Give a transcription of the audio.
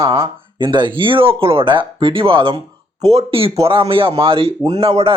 இந்த ஹீரோக்களோட பிடிவாதம் போட்டி பொறாமையாக மாறி உன்னை விட